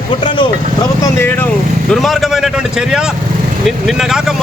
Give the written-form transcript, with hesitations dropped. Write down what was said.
కుట్రను ప్రభుత్వం చేయడం దుర్మార్గమైనటువంటి చర్య. నిన్నగాక.